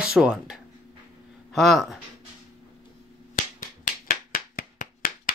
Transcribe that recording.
Suond. ХӀаъ.